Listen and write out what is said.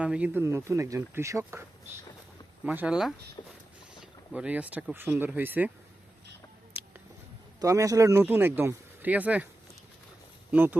আমি কিন্তু নতুন একজন কৃষক। মাশাআল্লাহ, বড়ই গাছটা খুব সুন্দর হয়েছে। তো আমি আসলে নতুন একদম, ঠিক আছে, নতুন।